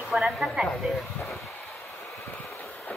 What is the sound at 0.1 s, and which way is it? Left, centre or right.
Speech, centre.